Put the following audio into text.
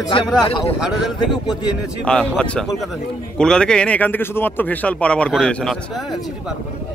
আমরা হাওড়া জেলা থেকে উপর দিয়ে এনেছি। আচ্ছা, কলকাতা থেকে এনে এখান থেকে শুধুমাত্র ভেসাল পারাপার করে এনেছেন। আচ্ছা, এলসিডি পারাপার।